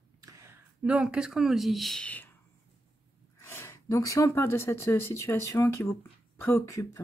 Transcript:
Donc, qu'est-ce qu'on nous dit? Donc, si on parle de cette situation qui vous préoccupe,